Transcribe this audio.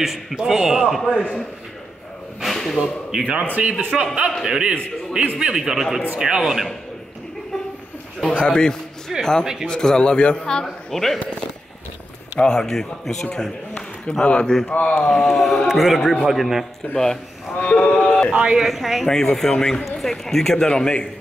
4. You can't see the shot. Oh, there it is. He's really got a good scowl on him. Happy? Huh? It's because I love you. Will do. I'll hug you. It's okay. Goodbye. I love you. We got a group hug in there. Goodbye. Are you okay? Thank you for filming. It's okay. You kept that on me.